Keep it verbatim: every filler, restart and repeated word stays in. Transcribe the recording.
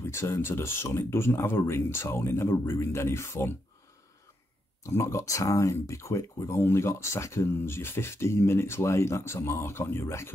We turn to the sun. It doesn't have a ringtone. It never ruined any fun. I've not got time. Be quick. We've only got seconds. You're fifteen minutes late. That's a mark on your record.